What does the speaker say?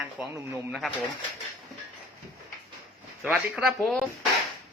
ของหนุ่มๆนะครับผม สวัสดีครับผม